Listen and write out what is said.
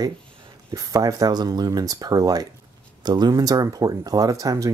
They're 5,000 lumens per light. The lumens are important. A lot of times when